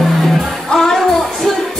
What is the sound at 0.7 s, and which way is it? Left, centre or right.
Music, centre.